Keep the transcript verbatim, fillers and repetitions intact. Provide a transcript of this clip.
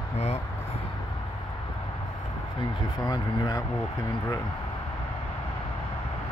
Well, things you find when you're out walking in Britain.